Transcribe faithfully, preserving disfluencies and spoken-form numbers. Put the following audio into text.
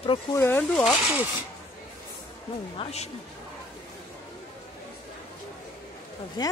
Procurando óculos. Não acho. Tá vendo?